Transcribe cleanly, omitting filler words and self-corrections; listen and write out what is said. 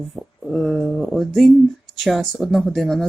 В один час, одну годину.